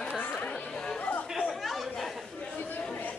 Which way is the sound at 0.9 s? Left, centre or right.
Left.